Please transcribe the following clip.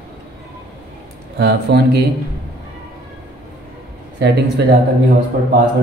Phone की settings पे जाकर भी हॉटस्पॉट पासवर्ड।